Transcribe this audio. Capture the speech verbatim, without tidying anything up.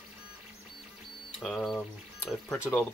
Um, I've printed all the